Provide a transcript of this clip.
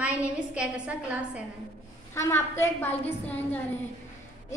My name is Kahkasha, class 7। हम आपको एक बालगीत सुनाने जा रहे हैं।